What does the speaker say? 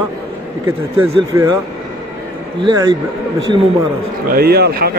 اللي كتعتزل فيها اللاعب ماشي الممارسة. هي الحقيقة.